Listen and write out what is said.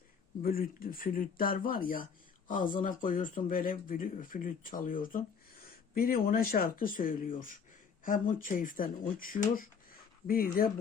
Flütler var ya, ağzına koyuyorsun böyle flüt çalıyorsun. Biri ona şarkı söylüyor. Hem o keyiften uçuyor. Bir de.